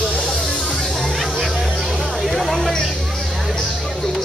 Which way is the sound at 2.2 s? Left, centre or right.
Centre.